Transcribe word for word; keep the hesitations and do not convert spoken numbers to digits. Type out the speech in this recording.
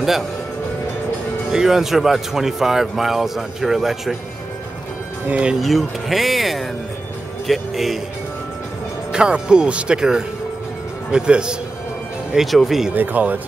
Down. It runs for about twenty-five miles on pure electric, and you can get a carpool sticker with this. H O V, they call it.